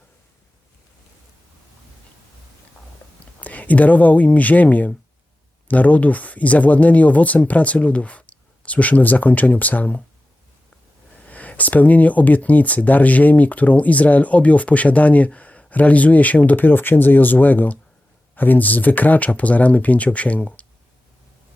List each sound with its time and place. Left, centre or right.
3.4 s speech: left
11.2 s speech: left